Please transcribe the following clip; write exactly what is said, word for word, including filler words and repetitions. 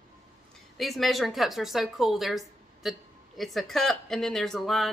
These measuring cups are so cool. There's the, it's a cup and then there's a line.